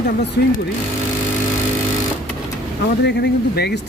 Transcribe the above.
আমরা সুইং করি, আমাদের এখানে কিন্তু ব্যাক।